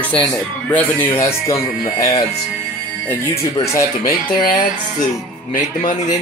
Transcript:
Understand that revenue has to come from the ads, and YouTubers have to make their ads to make the money they